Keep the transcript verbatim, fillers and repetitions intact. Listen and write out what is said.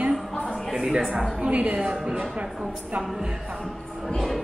Ke lidah sapi. Oh, lidah sapi ya, Krakow tongue ya, tongue.